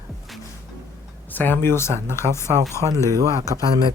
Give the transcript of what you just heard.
แซมวิลสันนะครับฟาลคอนหรือว่ากัปตันอเมริ